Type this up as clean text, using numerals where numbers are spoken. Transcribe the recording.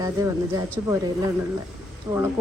അതെ വന്ന് ജാച്ചു പോരയിലാണുള്ളത്. ഓളെ.